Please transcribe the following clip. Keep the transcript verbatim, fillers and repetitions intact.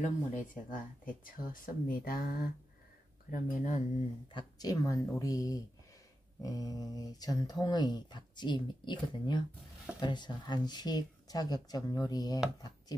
물에 제가 데쳤습니다. 그러면은 닭찜은 우리 에, 전통의 닭찜이거든요. 그래서 한식 자격증 요리에 닭찜.